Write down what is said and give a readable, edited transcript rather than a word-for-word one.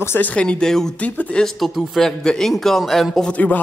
Nog steeds geen idee hoe diep het is, tot hoe ver ik erin kan en of het überhaupt